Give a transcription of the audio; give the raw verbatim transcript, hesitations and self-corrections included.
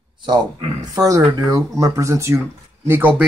So, further ado, I'm gonna present to you Nico B.